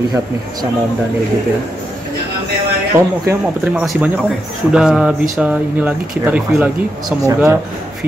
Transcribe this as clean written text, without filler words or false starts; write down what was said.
Lihat nih sama Om Daniel gitu ya. Om, oke Om, terima kasih banyak Om sudah bisa ini lagi kita review lagi. Semoga Siap.